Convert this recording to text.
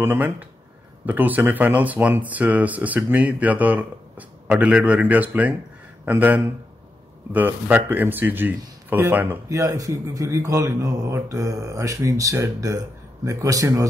Tournament. The two semi-finals, one Sydney, the other Adelaide, where India is playing, and then the back to MCG for the final. Yeah, if you recall, you know, what Ashwin said, the question was